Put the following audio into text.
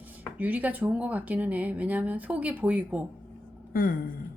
유리가 좋은 것 같기는 해. 왜냐하면 속이 보이고.